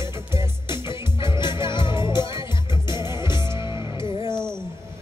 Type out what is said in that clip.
The best thing, but I know what happens next, girl.